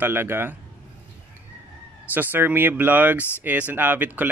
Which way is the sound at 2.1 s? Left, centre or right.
Right.